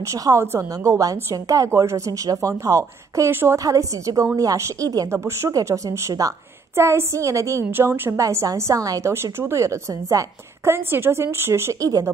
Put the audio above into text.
之后，总能够完全盖过周星驰的风头。可以说他的喜剧功力啊，是一点都不输给周星驰的。在星爷的电影中，陈百祥向来都是猪队友的存在，坑起周星驰是一点都。